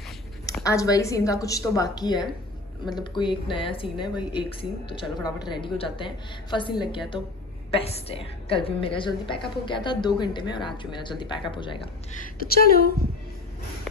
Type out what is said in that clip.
आज वही सीन का कुछ तो बाकी है, मतलब कोई एक नया सीन है, वही एक सीन। तो चलो फटाफट रेडी हो जाते हैं। फर्स्ट सीन लग गया तो बेस्ट है। कल भी मेरा जल्दी पैकअप हो गया था 2 घंटे में, और आज भी मेरा जल्दी पैकअप हो जाएगा। तो चलो।